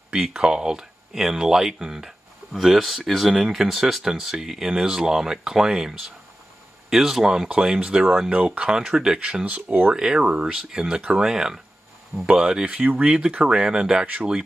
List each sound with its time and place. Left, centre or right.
0.1 s speech: centre
9.9 s speech: centre